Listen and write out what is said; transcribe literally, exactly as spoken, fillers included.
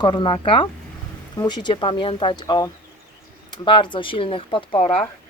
Kornaka. Musicie pamiętać o bardzo silnych podporach.